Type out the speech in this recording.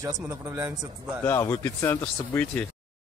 Сейчас мы направляемся туда. Да, в эпицентр событий.